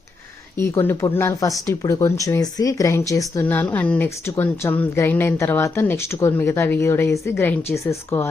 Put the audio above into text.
ఈ కొన్ని పుట్నాలు ఫస్ట్ ఇప్పుడు కొంచెం వేసి గ్రైండ్ చేస్తున్నాను. అండ్ నెక్స్ట్ కొంచెం గ్రైండ్ అయిన తర్వాత నెక్స్ట్ కొన్ని మిగతావి కూడా వేసి గ్రైండ్ చేసేసుకోవాలి.